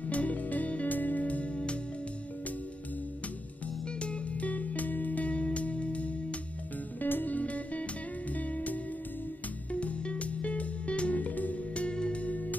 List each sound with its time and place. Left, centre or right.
0.1 s music: left
4.0 s music: left
7.0 s music: left